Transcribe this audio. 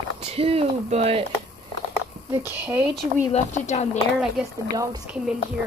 Too, but the cage, we left it down there, and I guess the dogs came in here.